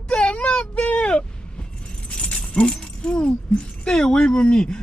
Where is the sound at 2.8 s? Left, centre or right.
Centre.